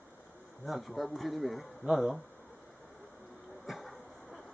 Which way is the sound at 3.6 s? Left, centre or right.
Centre.